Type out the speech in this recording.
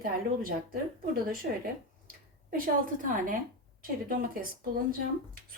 Yeterli olacaktır. Burada da şöyle 5-6 tane çeri domates kullanacağım.